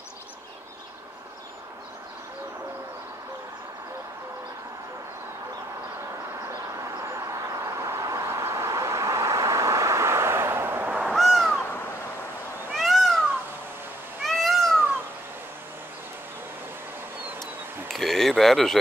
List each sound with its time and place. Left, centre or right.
6.4 s vehicle: right
11.1 s owl: centre
12.7 s cat: centre
14.2 s cat: centre
17.8 s a sound: centre